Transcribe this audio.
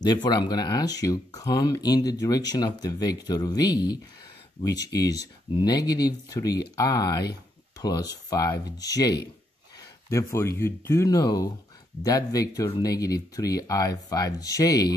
Therefore, I'm going to ask you, come in the direction of the vector v, which is negative 3i plus 5j. Therefore, you do know that vector negative 3i 5j.